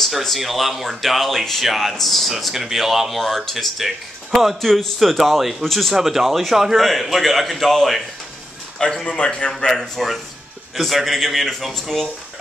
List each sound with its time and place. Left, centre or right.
0.0 s speech: centre
5.9 s speech: centre
8.7 s a man's voice: centre
9.5 s a man's voice: centre
9.8 s speech: centre